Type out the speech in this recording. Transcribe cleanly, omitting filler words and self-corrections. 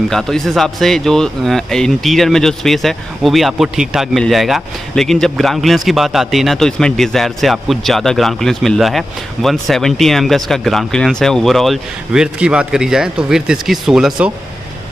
का। तो इस हिसाब से जो इंटीरियर में जो स्पेस है वो भी आपको ठीक ठाक मिल जाएगा। लेकिन जब ग्राउंड क्लियरेंस की बात आती है ना, तो इसमें डिज़ायर से आपको ज़्यादा ग्राउंड क्लियरेंस मिल रहा है। 170 mm का इसका ग्राउंड क्लियरेंस है। ओवरऑल विड्थ की बात करी जाए तो विड्थ इसकी 1600।